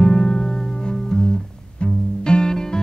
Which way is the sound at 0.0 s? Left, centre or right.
Left.